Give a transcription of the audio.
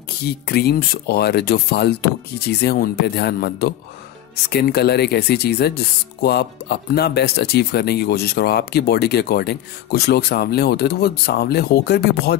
की क्रीम्स और जो फालतू की चीज़ें हैं उन पे ध्यान मत दो। स्किन कलर एक ऐसी चीज़ है जिसको आप अपना बेस्ट अचीव करने की कोशिश करो आपकी बॉडी के अकॉर्डिंग। कुछ लोग सांवले होते हैं तो वो सांवले होकर भी बहुत।